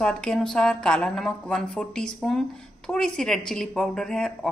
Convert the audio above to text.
स्वाद के अनुसार, काला नमक 1/4 टीस्पून, थोड़ी सी red chilli powder है।